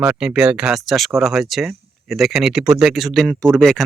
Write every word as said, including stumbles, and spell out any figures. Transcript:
Smart Napier ঘাস চাষ করা হয়েছে। এ দেখেন, ইতিপূর্বে কিছুদিন পূর্বে এখান।